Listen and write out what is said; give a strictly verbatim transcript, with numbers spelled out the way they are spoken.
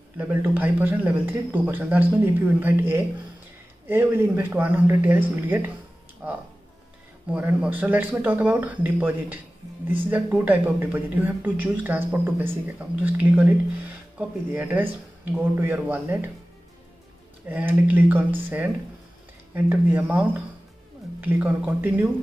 Level two five percent, level three two percent. That's mean if you invite A, A will invest one hundred T R X, you will get uh, more and more. So let's me talk about deposit. This is a two type of deposit. You have to choose transfer to basic account. Just click on it, copy the address, go to your wallet and click on send, enter the amount, click on continue.